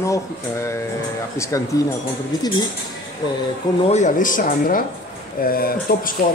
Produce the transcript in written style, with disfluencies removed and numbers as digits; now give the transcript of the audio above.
A Pescantina contro il BTV, con noi Alessandra, top scorer.